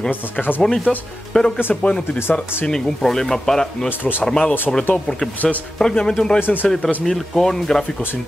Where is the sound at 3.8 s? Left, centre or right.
Left.